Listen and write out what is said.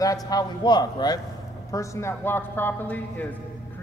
That's how we walk, right? A person that walks properly is